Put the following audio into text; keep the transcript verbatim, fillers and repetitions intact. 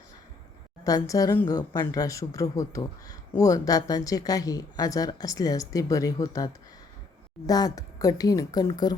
दातांचा रंग पांढरा शुभ्र होतो व दातांचे काही आजार असल्यास ते बरे होतात. दात कठीण कणखर.